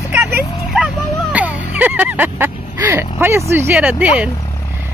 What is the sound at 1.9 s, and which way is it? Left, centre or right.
Speech, right.